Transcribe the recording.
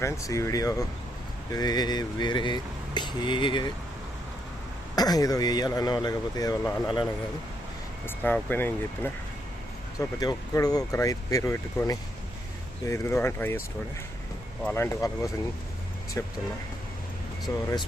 Friends, ఈ video ఇది వేరే ఏదో వేయాలనో లేకపోతే ఏదో అనాలనో కాదు, జస్ట్ నా ఒపీనియన్ చెప్పిన. సో ప్రతి ఒక్కడు ఒక రైతు పేరు పెట్టుకొని ఎదుగుదామని ట్రై చేసుకోవడం, అలాంటి వాళ్ళ కోసం చెప్తున్నా. సో.